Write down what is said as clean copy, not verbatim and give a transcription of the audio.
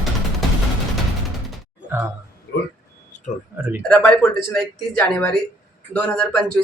हां, rolling. Rabale police station 31 January 2025.